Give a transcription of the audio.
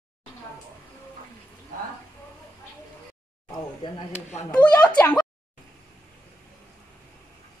把我家那些饭。不要讲话。